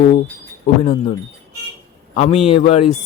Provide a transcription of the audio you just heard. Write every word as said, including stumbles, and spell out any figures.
ও অভিনন্দন। আমি এবার।